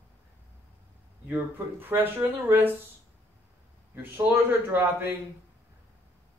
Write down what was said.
You're putting pressure in the wrists. Your shoulders are dropping.